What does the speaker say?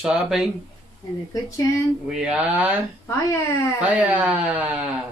Shopping. In the kitchen. We are fire. Fire.